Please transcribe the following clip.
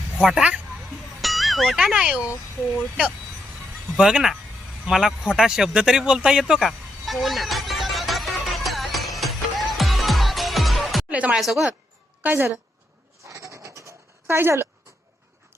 खोटा? खोटा नाही हो, खोट. बघ ना, मला खोटा शब्द तरी बोलता येतो का? हो ना. बोलायचं माझ्यासोबत. काय झालं? काय झालं?